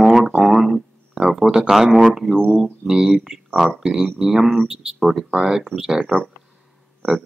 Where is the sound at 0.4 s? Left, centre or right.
Centre.